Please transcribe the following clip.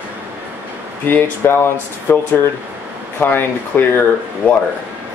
pH balanced, filtered, kind, clear water.